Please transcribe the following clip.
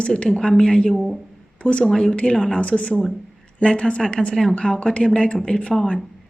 สึกถึงความมีอายุ ผู้สูงอายุที่หล่อเหลาสุดๆ และทักษะการแสดงของเขาก็เทียบได้กับเอ็ดฟอร์ด